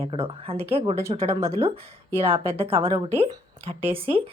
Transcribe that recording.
ఎక్కడో. అందుకే గుడ్డ చుట్టడం బదులు ఇలా పెద్ద కవర్ ఒకటి కట్టేసి.